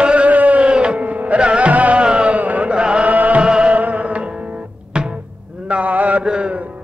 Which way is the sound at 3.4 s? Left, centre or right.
Right.